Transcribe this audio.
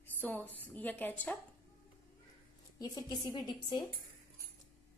Sauce या ketchup, ये फिर किसी भी डिप से।